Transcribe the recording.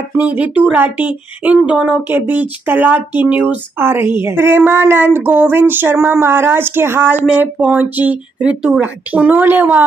पत्नी रितु राठी, इन दोनों के बीच तलाक की न्यूज आ रही है। प्रेमानंद गोविंद शर्मा महाराज के हाल में पहुंची रितु राठी। उन्होंने वहां।